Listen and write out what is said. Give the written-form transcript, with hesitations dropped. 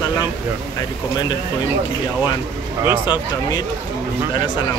Salaam. I recommended for him Kilia 1. We also have Tamid in Dar es Salaam.